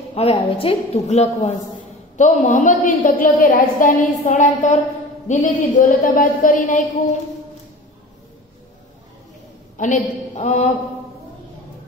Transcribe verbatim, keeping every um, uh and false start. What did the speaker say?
હવે આવે છે તુઘલક વંશ. તો મોહમ્મદ બિન તુઘલકે રાજધાની સ્થળાંતર દિલ્હીથી દૌલતાબાદ કરી નાખ્યું અને.